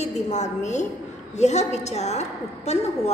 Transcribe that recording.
दिमाग में यह विचार उत्पन्न हुआ।